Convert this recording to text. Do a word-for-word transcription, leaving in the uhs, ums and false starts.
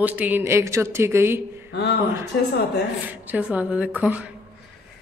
तीन, एक चौथी गई। हाँ, छह सात है। छह सात है, देखो।